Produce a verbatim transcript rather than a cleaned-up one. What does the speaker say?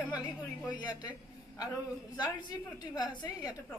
ধেমালি কৰিব ইয়াতে আৰু যাৰ যি প্ৰতিভা আছে ইয়াতে।